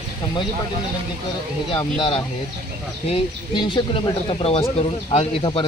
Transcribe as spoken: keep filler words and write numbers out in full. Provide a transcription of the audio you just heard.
संभाजी पाटील निलंगेकर हे जे आमदार आहेत, हे तीनशे किलोमीटरचा प्रवास करून आज इथंपर्यंत.